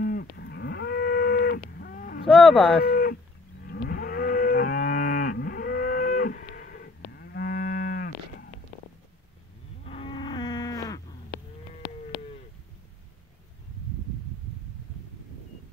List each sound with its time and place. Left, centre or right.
0.0 s moo: left
2.4 s speech: centre
2.8 s livestock: left
9.8 s cattle: centre